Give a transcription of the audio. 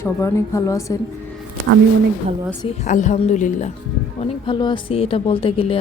সবাই অনেক ভালো আছেন। আমি অনেক ভালো আছি, আলহামদুলিল্লাহ অনেক ভালো আছি। এটা বলতে গেলে।